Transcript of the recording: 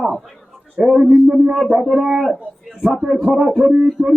এই নিন্দনীয় ঘটনার সাথে সরাসরি।